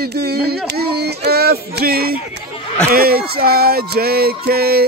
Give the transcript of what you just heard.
D, E, F, G, H, I, J, K,